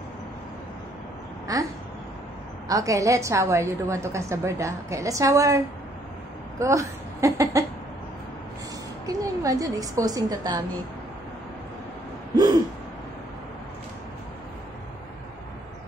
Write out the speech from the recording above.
Huh? Okay, let's shower. You don't want to catch the bird, ah? Okay, let's shower. Go. Can you imagine exposing the tummy?